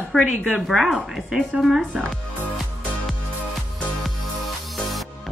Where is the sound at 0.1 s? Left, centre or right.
Centre.